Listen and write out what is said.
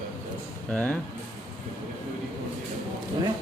ഏ?